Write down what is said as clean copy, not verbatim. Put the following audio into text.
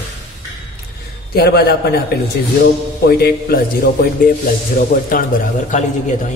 ત્યારબાદ આપણને આપેલું છે 0.1 પ્લસ 0.2 પ્લસ 0.3 બરાબર ખાલી જગ્યા. તો.